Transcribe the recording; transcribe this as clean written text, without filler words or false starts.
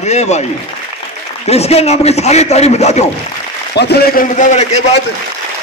रे भाई, तो इसके नाम की सारी ताली बजा दो। पथरे को बजा के बात।